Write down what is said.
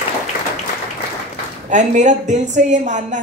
And मेरा दिल से ये मानना।